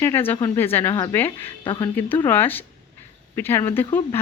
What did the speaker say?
পিঠাটা যখন ভেজানো হবে তখন কিন্তু রস পিঠার মধ্যে খুব